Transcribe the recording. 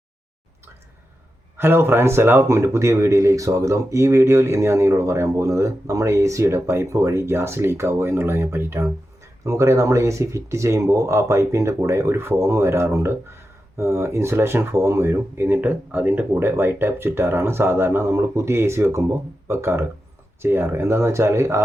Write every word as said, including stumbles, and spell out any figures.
Hello friends, എല്ലാവർക്കും എന്റെ പുതിയ വീഡിയോയിലേക്ക് സ്വാഗതം. ഈ വീഡിയോയിൽ ഇന്ന് ഞാൻ നിങ്ങളോട് പറയാൻ പോകുന്നത് നമ്മുടെ എ സിയുടെ പൈപ്പ് വഴി ഗ്യാസ് ലീക്കാവോ എന്നുള്ളതിനെ പറ്റിയിട്ടാണ്. നമുക്കറിയാം, നമ്മൾ A C fit ചെയ്യുമ്പോൾ ആ പൈപ്പിന്റെ കൂടെ ഒരു ഫോം വരാറുണ്ട്, ഇൻസുലേഷൻ ഫോം വരും. എന്നിട്ട് അതിന്റെ കൂടെ വൈറ്റ് ടാപ്പ് ചുറ്റാറാണ് സാധാരണ നമ്മൾ പുതിയ എ സി വെക്കുമ്പോൾ വെക്കാറ്, ചെയ്യാറ്. എന്താണെന്ന് വെച്ചാൽ ആ